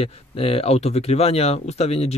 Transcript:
autowykrywania, ustawienie.